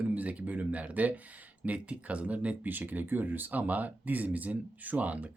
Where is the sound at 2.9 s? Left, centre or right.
Right.